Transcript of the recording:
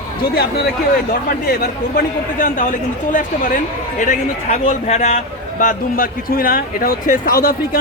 যদি আপনারা কেউ এই দরবার দিয়ে এবার কোরবানি করতে চান তাহলে কিন্তু চলে আসতে পারেন। এটা কিন্তু ছাগল, ভেড়া বা দুম্বা কিছুই না, এটা হচ্ছে সাউথ আফ্রিকান।